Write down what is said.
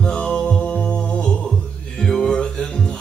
Now you're in.